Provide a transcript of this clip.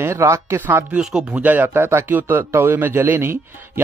राख के साथ भी उसको भूंजा जाता है ताकि वो तवे में जले नहीं।